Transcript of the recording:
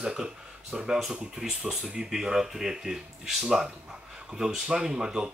Kad svarbiausia kultūristo savybė yra turėti išsilavinimą. Kodėl išsilavinimą? Dėl